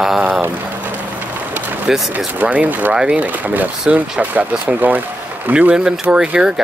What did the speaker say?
This is running, driving, and coming up soon. Chuck got this one going. New inventory here.